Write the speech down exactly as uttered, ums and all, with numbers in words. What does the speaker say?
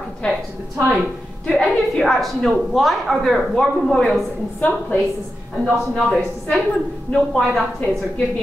Architect at the time. Do any of you actually know why are there war memorials in some places and not in others? Does anyone know why that is, or give me